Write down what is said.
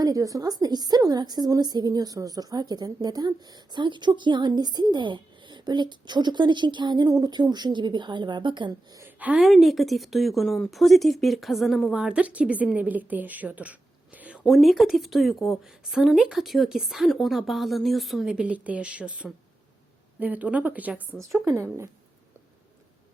Ediyorsun. Aslında içsel olarak siz buna seviniyorsunuzdur. Fark edin. Neden? Sanki çok iyi annesin de böyle çocukların için kendini unutuyormuşsun gibi bir hal var. Bakın, her negatif duygunun pozitif bir kazanımı vardır ki bizimle birlikte yaşıyordur. O negatif duygu sana ne katıyor ki sen ona bağlanıyorsun ve birlikte yaşıyorsun? Evet, ona bakacaksınız. Çok önemli.